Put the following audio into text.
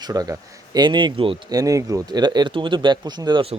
টাকা। Any growth, any growth. এটা তুমি তো ব্যাক পোর্শন দিয়ে ধরছো।